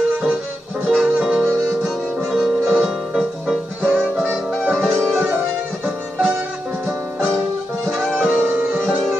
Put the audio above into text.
(no speech)